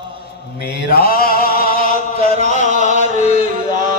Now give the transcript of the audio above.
मेरा करार।